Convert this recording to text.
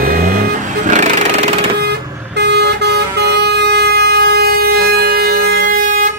(no speech)